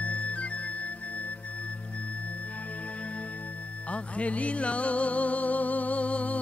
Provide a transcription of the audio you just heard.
Ahelila.